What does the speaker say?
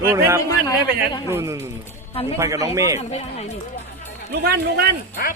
นู่นครับ ลุงพันธุ์ได้ไปยัง นู่นนู่นนู่น หัน ลุงพันธุ์กับน้องเมฆ หันไปทางไหนนี่ ลุงพันธุ์ลุงพันธุ์ครับ